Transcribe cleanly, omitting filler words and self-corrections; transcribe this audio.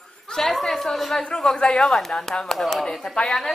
16. do 22. za Jovandan tamo da budete. Pa ja ne